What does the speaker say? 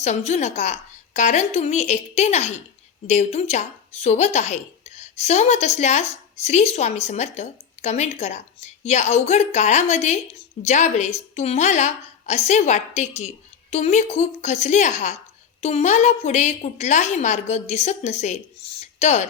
समजू नका, कारण तुम्ही एकटे नाही, देव तुमच्या सोबत आहे. सहमत असल्यास श्री स्वामी समर्थ कमेंट करा. या अवघड काळामध्ये ज्यावेळेस तुम्हाला असे वाटते की तुम्ही खूप खचले आहात, तुम्हाला पुढे कुठलाही मार्ग दिसत नसेल, तर.